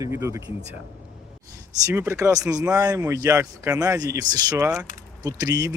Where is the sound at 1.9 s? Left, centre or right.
Right.